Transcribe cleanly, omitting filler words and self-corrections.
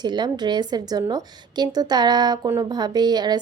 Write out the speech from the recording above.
ছিলাম ড্রেসের জন্য, কিন্তু তারা কোনোভাবেই।